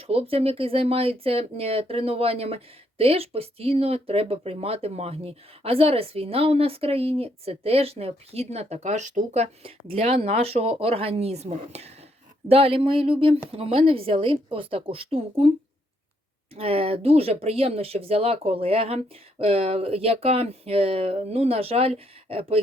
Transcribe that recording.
Хлопцям, які займаються тренуваннями, теж постійно треба приймати магній. А зараз війна у нас в країні, це теж необхідна така штука для нашого організму. Далі, мої любі, у мене взяли ось таку штуку. Дуже приємно, що взяла колега, яка, ну, на жаль, по